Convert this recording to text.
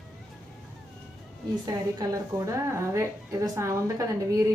ఈ శారీ కలర్ కూడా అదే ఏదో ఉంది కదండి, వీరి.